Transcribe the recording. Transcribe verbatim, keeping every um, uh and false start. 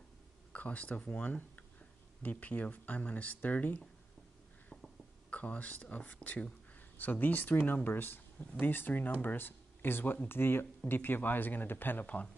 Cost of one, D P of I minus thirty, cost of two. So these three numbers, these three numbers is what the D P of I is gonna depend upon.